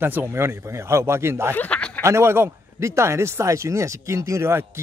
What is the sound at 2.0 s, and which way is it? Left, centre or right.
Speech, right.